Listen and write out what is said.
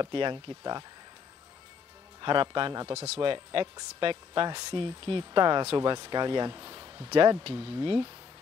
Yang kita harapkan atau sesuai ekspektasi kita, sobat sekalian. Jadi